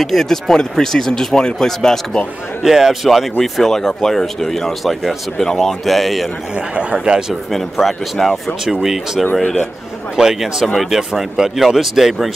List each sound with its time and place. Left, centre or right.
0.0 s speech: centre
2.6 s a man's voice: centre
3.5 s speech: centre
6.7 s speech: right
7.5 s speech: centre
8.6 s a man's voice: centre